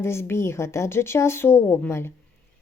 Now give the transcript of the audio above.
Десь бігати, адже часу обмаль.